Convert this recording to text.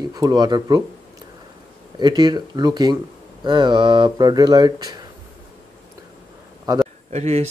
ফুল waterproof. এটির looking আপনার delight এটি।